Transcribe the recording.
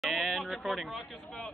And recording. Rock is about?